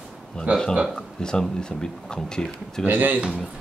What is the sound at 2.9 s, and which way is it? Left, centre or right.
Speech, right.